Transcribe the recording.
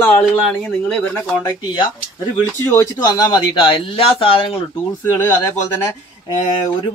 ആളുകളാണെങ്കിൽ നിങ്ങൾ ഇവരെ കോൺടാക്ട് ചെയ്യുക. എന്നിട്ട് വിളിച്ചു ചോദിച്ചിട്ട് വന്നാൽ മതി കേട്ടോ. എല്ലാ സാധനങ്ങളും, ടൂൾസുകൾ, അതേപോലെ തന്നെ. ഒരു.